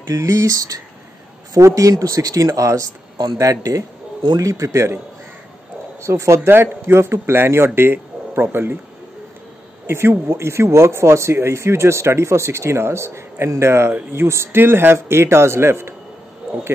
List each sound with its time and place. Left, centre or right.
0.1 s speech: right
5.9 s speech: right
9.8 s speech: right